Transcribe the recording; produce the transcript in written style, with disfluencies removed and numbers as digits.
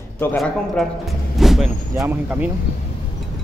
Tocará comprar. Bueno, ya vamos en camino.